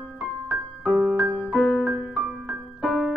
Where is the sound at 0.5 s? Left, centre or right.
Right.